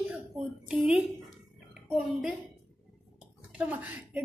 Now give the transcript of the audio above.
ഒത്തിരി കൊണ്ട്.